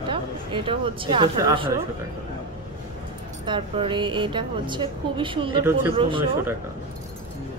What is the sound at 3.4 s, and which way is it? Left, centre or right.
Speech, centre.